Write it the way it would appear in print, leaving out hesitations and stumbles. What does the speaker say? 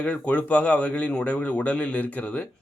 கொழுப்பாக அவர்களின் உடலில் இருக்கிறது.